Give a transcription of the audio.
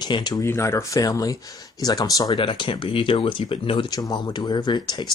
Can to reunite our family. He's like, I'm sorry that I can't be there with you, but know that your mom will do whatever it takes.